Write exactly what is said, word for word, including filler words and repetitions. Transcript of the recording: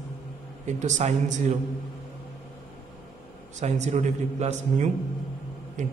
into sine zero sine zero degree plus mu.